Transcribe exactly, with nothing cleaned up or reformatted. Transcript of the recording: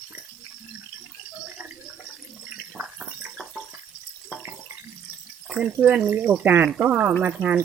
เพื่อนๆมีโอกาสก็มาทาน